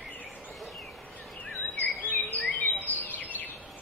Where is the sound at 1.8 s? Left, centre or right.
Left.